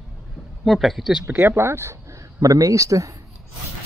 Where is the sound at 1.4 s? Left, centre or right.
Right.